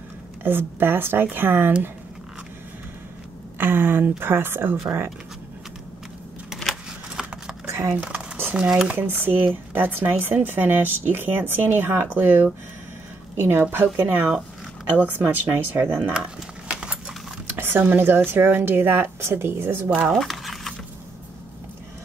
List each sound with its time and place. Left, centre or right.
0.4 s speech: right
3.5 s speech: right
6.5 s keys jangling: centre
7.9 s speech: right
8.9 s speech: right
16.6 s clip-clop: centre
17.5 s speech: right
20.1 s a sound: centre